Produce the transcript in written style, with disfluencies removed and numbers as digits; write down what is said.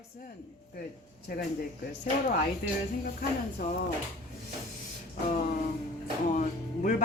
이것은 제가 이제 세월호 아이들 생각하면서 물.